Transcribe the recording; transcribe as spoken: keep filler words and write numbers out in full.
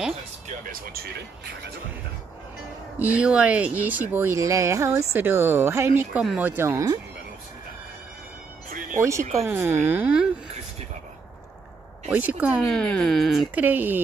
이월 이십오일 날 하우스로 할미꽃 모종 오이시콩 오이시콩 트레이.